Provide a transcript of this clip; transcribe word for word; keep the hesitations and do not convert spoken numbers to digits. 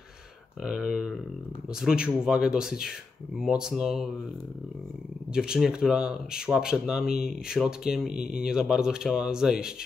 Zwrócił uwagę dosyć mocno dziewczynie, która szła przed nami środkiem i, i nie za bardzo chciała zejść.